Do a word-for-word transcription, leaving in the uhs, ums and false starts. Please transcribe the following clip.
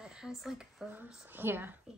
It has like bows. Yeah.